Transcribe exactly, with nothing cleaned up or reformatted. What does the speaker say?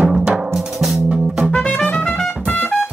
(no speech)